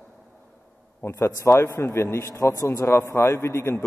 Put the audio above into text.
Und verzweifeln wir nicht trotz unserer freiwilligen